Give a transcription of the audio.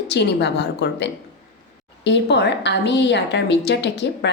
চিনি ব্যবহার করবেন। এরপর আমি এই আটার মিক্সচারটাকে প্রায়